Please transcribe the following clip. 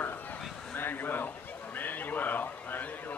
Emmanuel. Emmanuel. I think you'll